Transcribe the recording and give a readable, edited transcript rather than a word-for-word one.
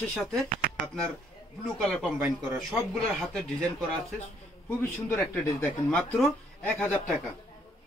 সাথে আপনার blue colour combine করা, সবগুলোর হাতে ডিজাইন করা আছে। খুবই সুন্দর একটা ড্রেস দেখেন, মাত্র 1000 টাকা।